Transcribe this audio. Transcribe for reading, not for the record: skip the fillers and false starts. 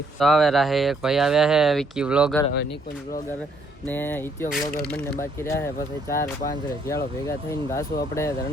તો આવે રહે એક ભાઈ આવ્યા છે વિકી વ્લોગર, હવે નિકુંજ વ્લોગર ને હિત્યો વ્લોગર બંને બાકી રહ્યા છે. પછી ચાર પાંચ શિયાળો ભેગા થઈને દાસુ આપણે.